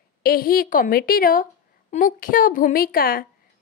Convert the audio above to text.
ଏହି କମିଟିର ମୁଖ୍ୟ ଭୂମିକା।